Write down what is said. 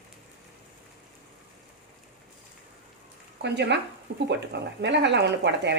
கொஞ்சமாக உப்பு போட்டுக்கோங்க. மிளகெல்லாம் ஒன்றும் போட தேவை.